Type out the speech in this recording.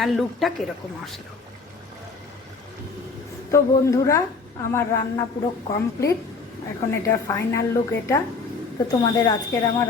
লুকটা কীরকম আসলো। তো বন্ধুরা, আমার রান্না পুরো কমপ্লিট। এখন এটা ফাইনাল লুক এটা। তো তোমাদের আজকের আমার